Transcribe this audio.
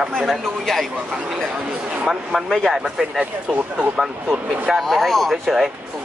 ไม่มันดูใหญ่กว่าครั้งที่แล้วเยอะ มันไม่ใหญ่มันเป็นไอ้สูตรมันสูตรปิดกั้นไม่ให้หลุดเฉยๆ